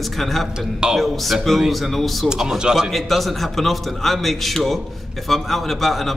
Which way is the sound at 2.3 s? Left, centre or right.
Centre.